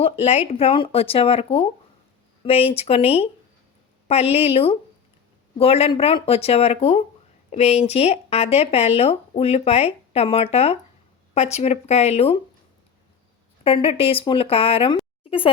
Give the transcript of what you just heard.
Light brown వచ్చే వరకు వేయించుకొని, పల్లీలు గోల్డెన్ బ్రౌన్ వచ్చే వరకు వేయించి, అదే ప్యాన్లో ఉల్లిపాయ, టమాటా, పచ్చిమిరపకాయలు, 2 టీ స్పూన్ల కారం.